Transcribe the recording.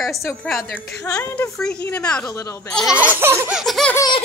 Are so proud. They're kind of freaking him out a little bit.